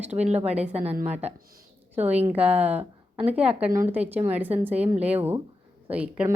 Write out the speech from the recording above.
డస్ట్బిన్లో పడేసాను అనమాట. సో ఇంకా అందుకే అక్కడ నుండి తెచ్చే మెడిసిన్స్ ఏం లేవు. సో ఇక్కడ.